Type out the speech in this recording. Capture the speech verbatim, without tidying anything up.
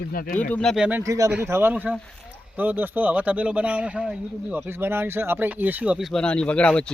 યુટ્યુબના પેમેન્ટથી જ આ બધું થવાનું છે. તો દોસ્તો, હવે તબેલો બનાવવાનો છે, યુટ્યુબની ઓફિસ બનાવવાની છે, આપણે એસી ઓફિસ બનાવવાની વગડા વચ્ચે.